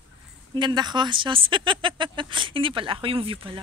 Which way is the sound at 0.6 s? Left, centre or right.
Centre.